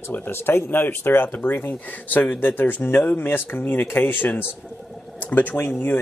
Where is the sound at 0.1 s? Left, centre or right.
Left.